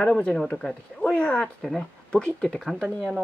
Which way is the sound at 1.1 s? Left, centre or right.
Left.